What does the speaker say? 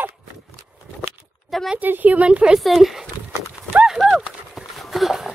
Demented human person.